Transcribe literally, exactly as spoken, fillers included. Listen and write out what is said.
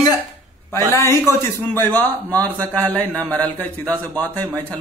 पहला ही कोची सुन भाईवा मार सका है ना मरल का सीधा से बात है। मैं।